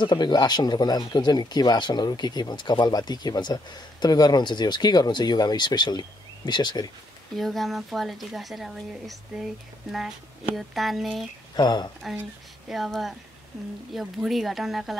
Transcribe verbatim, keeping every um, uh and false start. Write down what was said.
तपाईँको आसनहरूको नाम के हुन्छ नि, के आसनहरू के के भन्छ, कपालभाती के भन्छ, तपाईँ गर्नुहुन्छ जे होस्, के गर्नुहुन्छ योगामा स्पेसल्ली विशेष गरी? योगामा पलेटी कसेर अब यो यस्तै नाक यो तान्ने, अनि यो अब यो भुँडी घटाउनको।